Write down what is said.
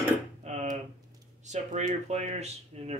separator players, and they're